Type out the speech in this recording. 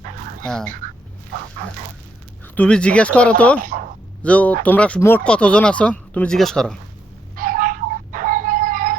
হ্যাঁ, তুমি জিজ্ঞেস করো তো যে তোমরা মোট কতজন আছো, তুমি জিজ্ঞেস করো।